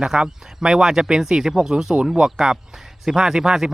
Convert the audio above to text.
นะครับ ไม่ว่าจะเป็น 4600 บวกกับ 15 15